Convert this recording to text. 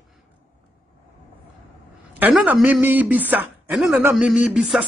Ɛno na mimi bisa, ɛno na mimi bisa.